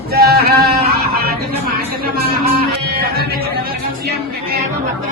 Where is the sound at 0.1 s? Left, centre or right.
Right.